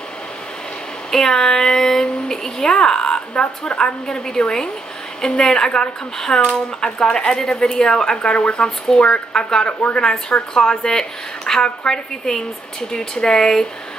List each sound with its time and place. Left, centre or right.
1.1 s a woman's voice: centre; by 10.0 s left
10.5 s a woman's voice: centre